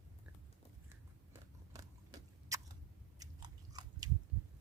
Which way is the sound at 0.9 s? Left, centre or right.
Centre.